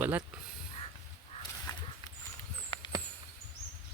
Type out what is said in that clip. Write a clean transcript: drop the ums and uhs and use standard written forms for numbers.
Balat.